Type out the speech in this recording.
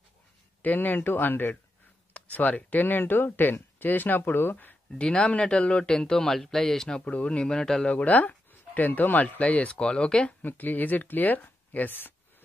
10 into 100, sorry, 10 into 10 చేసినప్పుడు డినామినేటర్లో 10తో multiply చేసినప్పుడు న్యూమినేటర్లో కూడా 10తో మల్టిప్లై చేసుకోవాలి. ఓకే, మీకు is it clear? Yes.